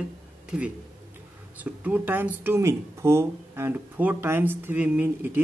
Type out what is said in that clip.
3. So 2 times 2 mean 4, and 4 times 3 mean it